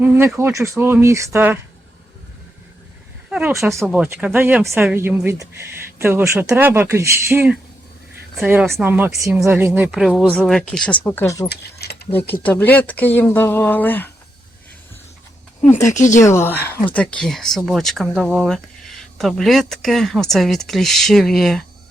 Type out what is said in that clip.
Не хочу свого міста. Хороша собачка. Даємо все їм від того, що треба, кліщі. Цей раз нам Максим з Аліною привозили, які зараз покажу, які таблетки їм давали. Ну, такі діла. Отакі собачкам давали таблетки. Оце від кліщів є.